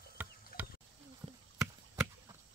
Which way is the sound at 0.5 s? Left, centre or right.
Left.